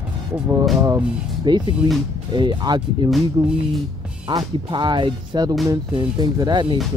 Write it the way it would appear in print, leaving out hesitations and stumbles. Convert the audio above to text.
Over basically illegally occupied settlements and things of that nature.